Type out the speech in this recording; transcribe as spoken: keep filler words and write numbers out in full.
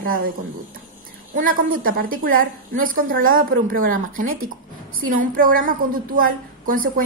De conducta. Una conducta particular no es controlada por un programa genético, sino un programa conductual consecuencia.